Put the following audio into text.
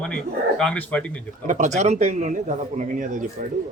అని కాంగ్రెస్ పార్టీకి నేను చెప్తాను. అంటే ప్రచారం టైంలోనే దాదాపు నవీన్ యాదవ్ చెప్పాడు.